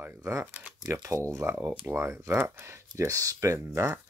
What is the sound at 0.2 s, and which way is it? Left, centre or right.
Speech, right.